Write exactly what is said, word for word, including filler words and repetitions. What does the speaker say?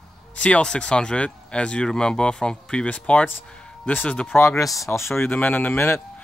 C L six hundred, as you remember from previous parts. This is the progress. I'll show you the men in a minute.